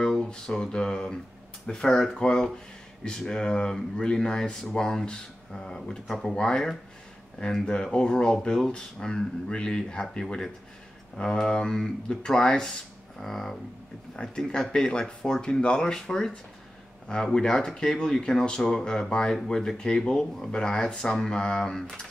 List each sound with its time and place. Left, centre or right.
0.0 s speech: centre
11.1 s speech: centre
14.1 s speech: centre